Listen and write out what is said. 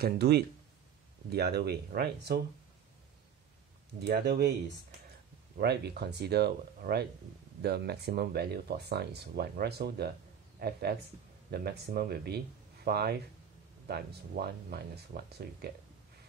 Can do it the other way, right? So the other way is, right, we consider, right, the maximum value for sine is 1, right? So the fx, the maximum will be 5 times 1 minus 1, so you get.